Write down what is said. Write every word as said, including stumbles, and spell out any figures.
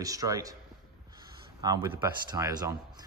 Straight and with the best tyres on.